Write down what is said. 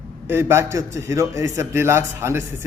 এই বাইকটি হচ্ছে Hero HF Deluxe 100 CC.